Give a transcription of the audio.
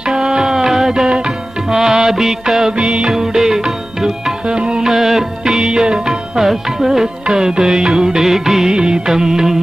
ആദികവിയുടെ ദുഃഖമുണർത്തിയ അസ്വസ്ഥതയുടെ ഗീതം.